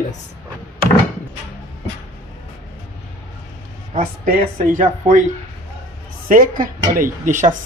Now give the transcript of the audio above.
As peças aí já foi seca, olha aí, deixar.